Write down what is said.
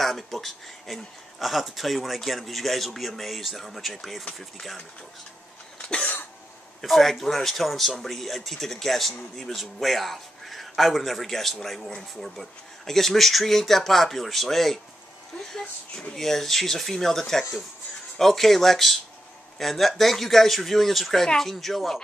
Comic books, and I'll have to tell you when I get them because you guys will be amazed at how much I paid for 50 comic books. In fact, when I was telling somebody, he took a guess and he was way off. I would have never guessed what I want him for, but I guess Miss Tree ain't that popular, so hey. Who's Miss Tree? Yeah, she's a female detective. Okay, Lex. And thank you guys for viewing and subscribing. Okay. King Joe out.